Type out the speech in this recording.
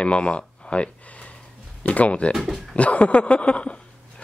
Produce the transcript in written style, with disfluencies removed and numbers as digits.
まま、はい。いかもて。